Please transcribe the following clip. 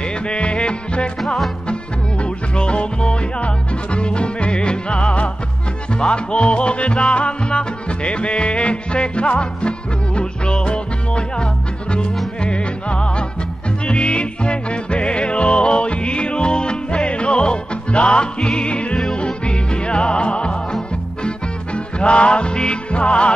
Tebe čeka, ružo moja rumena, svakog dana tebe čeka, ružo moja rumena. Lice belo i rumeno, da ti ljubim ja. Kaži, kaži.